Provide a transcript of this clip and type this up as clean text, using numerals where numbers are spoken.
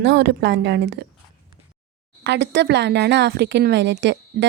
ഒരു പ്ലാന്റാണിത്. അടുത്ത പ്ലാന്റാണ് ആഫ്രിക്കൻ വയലറ്റ്.